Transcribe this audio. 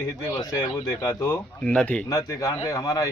હિતી વસે એવું દેખાતું નથી. નથી, કારણ કે અમારા.